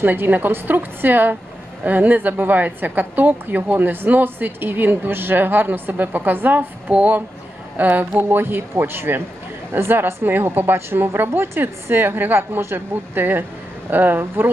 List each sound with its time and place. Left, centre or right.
0.0 s a woman's voice: right